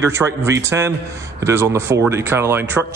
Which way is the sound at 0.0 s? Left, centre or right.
Centre.